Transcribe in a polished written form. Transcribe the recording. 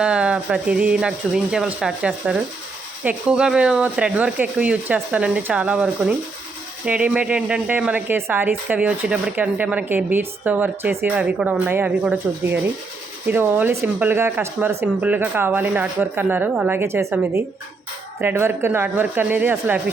ప్రతిదీ నాకు చూపించే వాళ్ళు స్టార్ట్ చేస్తారు. ఎక్కువగా మేము థ్రెడ్ వర్క్ ఎక్కువ యూజ్ చేస్తానండి చాలా వరకుని. రెడీమేడ్ ఏంటంటే మనకి శారీస్కి అవి వచ్చేటప్పటికి అంటే మనకి బీడ్స్తో వర్క్ చేసి అవి కూడా ఉన్నాయి, అవి కూడా చూద్ది. కానీ ఇది ఓన్లీ సింపుల్గా కస్టమర్ సింపుల్గా కావాలి not work అన్నారు, అలాగే చేసాం. ఇది thread work, not work అనేది అసలు.